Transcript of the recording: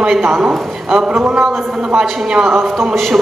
Майдану. Пролунали звинувачення в тому, що